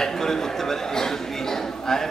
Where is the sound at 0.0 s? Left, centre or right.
Centre.